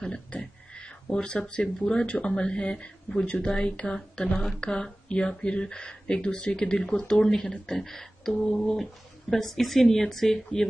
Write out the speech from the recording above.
लगता है और सबसे बुरा जो अमल है वो जुदाई का, तलाक का या फिर एक दूसरे के दिल को तोड़ने का लगता है। तो बस इसी नीयत से ये।